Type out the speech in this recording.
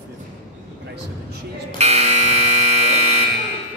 When I said the cheese.